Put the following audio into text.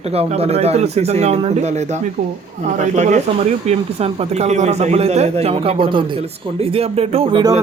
ఉందా లేదా, రైతులు సిద్ధంగా ఉండండి. ఉందా లేదా, మీకు రైతు భరోసా మరియు పిఎం కిసాన్ పథకాల ద్వారా డబ్బులు అయితే జమ కాబోతుంది. తెలుసుకోండి. ఇదే అప్డేట్ వీడియో.